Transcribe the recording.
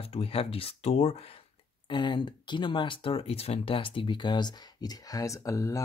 We have the store, and KineMaster, it's fantastic because it has a